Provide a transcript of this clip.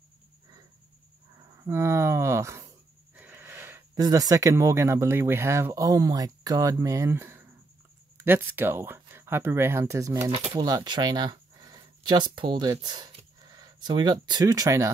Oh. This is the second Morgan I believe we have. Oh my god, man. Let's go. Hyper Rare Hunters, man. The full art trainer. Just pulled it. So we got two trainer.